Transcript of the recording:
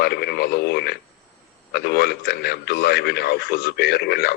Bin മദ്ഊൻ, അതുപോലെ തന്നെ അബ്ദുല്ലാഹിബിൻ ഔഫ്, Zubair bin.